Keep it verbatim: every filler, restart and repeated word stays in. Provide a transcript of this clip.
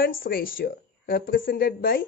Ratio represented by.